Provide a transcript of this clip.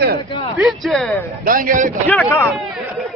Biche. Danke. Yelaka.